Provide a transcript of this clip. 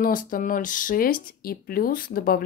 90,06 и плюс добавляю.